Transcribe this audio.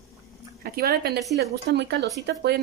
Aquí va a depender si les gustan muy caldositas, pueden